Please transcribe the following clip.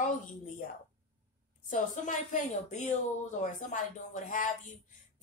You, Leo. So somebody paying your bills or somebody doing what have you.